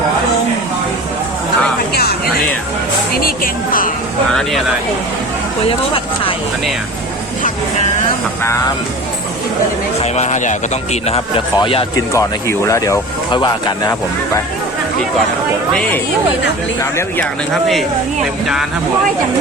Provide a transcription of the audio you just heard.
อะไรสักอย่างเนี่ย อันนี้ ไอ้นี่แกงป่า แล้วนี่อะไร หัวจะผัดไข่ อันนี้ ผักน้ ผักน้ กินไปเลยไหม ำใครมาหาดใหญ่ก็ต้องกินนะครับ เดี๋ยวขออนุญาตกินก่อนนะหิวแล้วเดี๋ยวค่อยว่ากันนะครับผมไปกินก่อนนะครับผมนี่น้ำเลี้ยงอีกอย่างหนึ่งครับนี่เต็มจานครับผม